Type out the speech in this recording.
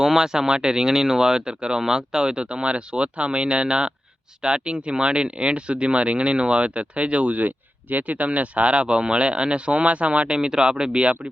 ચોમાસા માટે રીંગણીનું વાવેતર કરવા માગતા હોય તો તમારે ચોથા મહિનાના સ્ટાર્ટિંગથી માંડીને એન્ડ સુધીમાં રીંગણીનું વાવેતર થઈ જવું જોઈએ, જેથી તમને સારા ભાવ મળે. અને ચોમાસા માટે મિત્રો આપણે આપણી.